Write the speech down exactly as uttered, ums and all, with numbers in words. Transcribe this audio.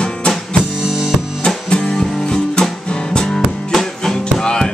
Given time.